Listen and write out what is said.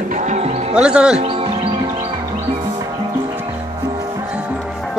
Hola, Isabel.